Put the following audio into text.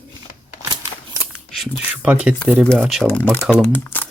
Şimdi şu paketleri bir açalım bakalım.